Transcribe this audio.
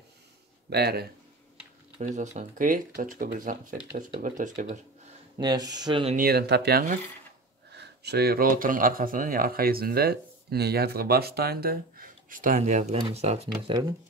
Bäri 192.168.1.1. Ne şunu nireden tapýaňyz? Şu routeryň arkasyndan ýa arka ýüzünde ne ýazgy bar şu taýynda. Şu taýynda ýazylan, mysal üçin gösterdim.